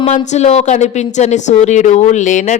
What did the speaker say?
మంచులో కనిపించని సూర్యుడు లేనట్టు.